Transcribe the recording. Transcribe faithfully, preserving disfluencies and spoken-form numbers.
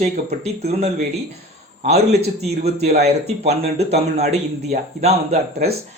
அபிஷேகப்பட்டி, திருநெல்வேலி ஆறு லட்சத்தி இருபத்தி ஏழாயிரத்தி பன்னெண்டு, தமிழ்நாடு, இந்தியா. இதான் வந்து அட்ரஸ்.